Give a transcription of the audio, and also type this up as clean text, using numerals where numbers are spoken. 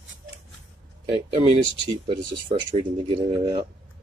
Okay, I mean, it's cheap, but it's just frustrating to get in and out.